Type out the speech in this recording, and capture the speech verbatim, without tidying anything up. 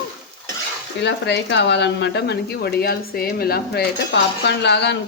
ఇలా ఫ్రై కావాలన్నమాట మనకి వడియాలు. సేమ్ ఇలా ఫ్రై అయితే పాప్కార్న్ లాగా.